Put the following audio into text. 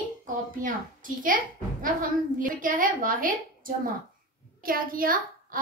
कॉपियां, ठीक है। अब हम क्या है, वाहिद जमा। क्या किया?